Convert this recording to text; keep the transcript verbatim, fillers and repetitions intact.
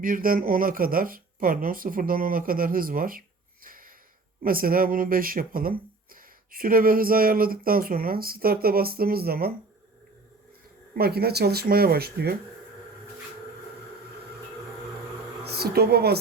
birden ona kadar, pardon, sıfırdan ona kadar hız var. Mesela bunu beş yapalım. Süre ve hızı ayarladıktan sonra start'a bastığımız zaman makine çalışmaya başlıyor. Stop'a.